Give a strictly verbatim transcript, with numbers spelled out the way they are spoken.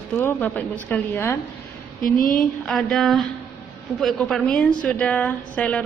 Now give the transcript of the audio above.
Bapak Ibu sekalian, ini ada pupuk Ecofarming sudah saya larutkan.